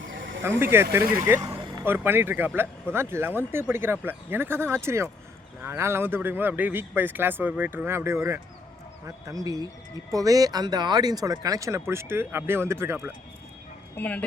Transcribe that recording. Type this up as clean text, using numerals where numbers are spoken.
தம்பிக்கு அது தெரிஞ்சிருக்கு, அவர் பண்ணிட்டு இருக்காப்புல. இப்போ தான் 11th படிக்கிறாப்புல. எனக்கு அதான் ஆச்சரியம். நான்லாம் 11th படிக்கும்போது அப்படியே வீக் பைஸ் கிளாஸ் போயிட்டுருவேன், அப்படியே வருவேன். ஆனால் தம்பி இப்போவே அந்த ஆடியன்ஸோட கனெக்ஷனை பிடிச்சிட்டு அப்படியே வந்துட்டு இருக்காப்புல. ரொம்ப நன்றி.